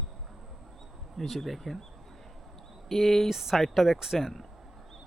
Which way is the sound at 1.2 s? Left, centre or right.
Centre.